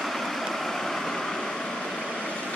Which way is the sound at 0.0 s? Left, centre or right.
Centre.